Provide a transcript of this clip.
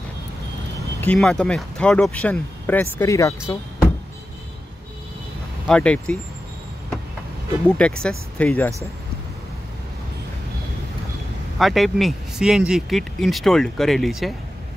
કીમાં તમે third option press કરી રાખશો આ ટાઈપથી, તો બૂટ એક્સેસ થઈ જશે. આ ટાઈપની CNG kit installed કરેલી છે.